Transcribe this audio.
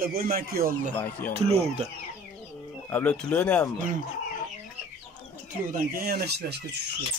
Bo'y makiyolda. Makiyolda. Tulovda. Abla tulovni hammi? Tulovdan keyin yana ishlashga tushishi.